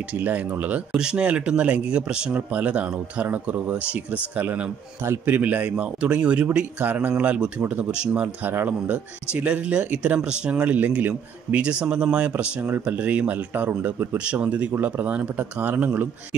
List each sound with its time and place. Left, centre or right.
0.1 s speech: right
0.9 s speech: centre